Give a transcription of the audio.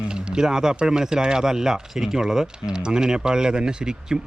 ഇത് അത് അപ്പോഴും മനസ്സിലായ അതല്ല ശരിക്കുമുള്ളത്. അങ്ങനെ നേപ്പാളിലെ തന്നെ ശരിക്കും.